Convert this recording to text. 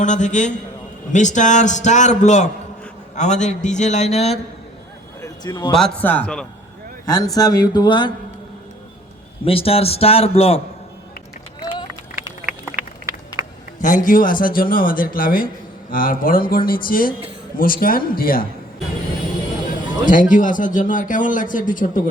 থেকে mister star block, আমাদের DJ liner Badsha, handsome YouTuber mister star block, thank you আসার জন্য আমাদের ক্লাবে। আর বরণ করে নিচ্ছে মুস্কান রিয়া, thank you আসার জন্য। আর কেমন লাগছে একটু ছোট্ট করে।